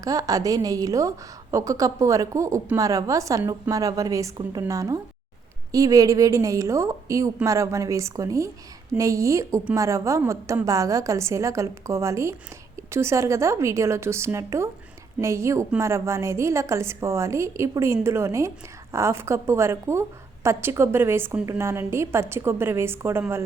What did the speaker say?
అదే నెయ్యిలో ఒక కప్పు వరకు ఉప్మా రవ్వ, సన్న ఉప్మా రవ్వను వేసుకుంటున్నాను. ఈ వేడి వేడి నెయ్యిలో ఈ ఉప్మా రవ్వను వేసుకొని నెయ్యి ఉప్మా రవ్వ మొత్తం బాగా కలిసేలా కలుపుకోవాలి. చూసారు కదా, వీడియోలో చూస్తున్నట్టు నెయ్యి ఉప్మా రవ్వ అనేది ఇలా కలిసిపోవాలి. ఇప్పుడు ఇందులోనే హాఫ్ కప్పు వరకు పచ్చి కొబ్బరి వేసుకుంటున్నానండి. పచ్చి కొబ్బరి వేసుకోవడం వల్ల